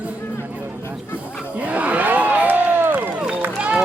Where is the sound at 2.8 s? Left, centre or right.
Right.